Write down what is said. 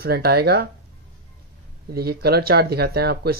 Different आएगा। देखिए colour chart दिखाते हैं आपको।